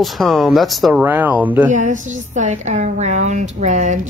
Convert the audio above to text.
Home, that's the round. Yeah, this is just like a round red.